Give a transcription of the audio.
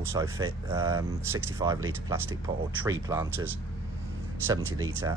Also fit 65 litre plastic pot or tree planters, 70 litre.